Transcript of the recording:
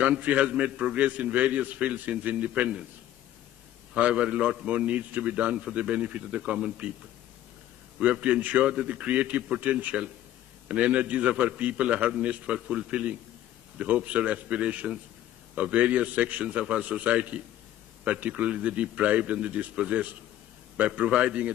Country has made progress in various fields since independence. However, a lot more needs to be done for the benefit of the common people. We have to ensure that the creative potential and energies of our people are harnessed for fulfilling the hopes and aspirations of various sections of our society, particularly the deprived and the dispossessed, by providing a